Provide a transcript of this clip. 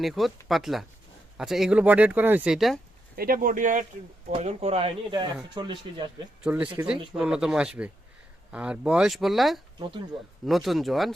নিখুঁত পাতলা। আচ্ছা, এগুলো বডি ওয়েট করা হয়েছে? এটা এটা বডি ওয়েট ওজন করা হয়নি, এটা 140 কেজি আসবে। 40 কেজি ন্যূনতম আসবে। আর বয়স বললা? নতুন জোয়ান। নতুন জোয়ান।